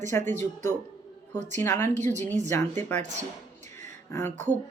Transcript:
সাথে যুক্ত হচ্ছি, নানান কিছু জিনিস জানতে পারছি। খুব।